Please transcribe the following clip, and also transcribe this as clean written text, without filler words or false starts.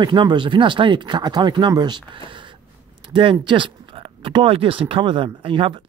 Numbers. If you're not studying atomic numbers, then just go like this and cover them, and you have